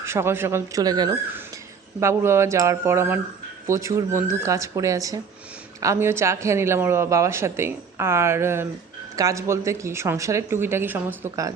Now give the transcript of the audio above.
সকাল সকাল চলে গেল। বাবুর বাবা যাওয়ার পর আমার প্রচুর বন্ধু কাজ পড়ে আছে। আমিও চা খেয়ে নিলাম ওর বাবার সাথেই। আর কাজ বলতে কি, সংসারের টুকিটাকি সমস্ত কাজ।